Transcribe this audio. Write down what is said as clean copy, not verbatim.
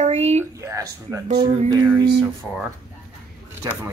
Yes, we've got two berries so far. Definitely.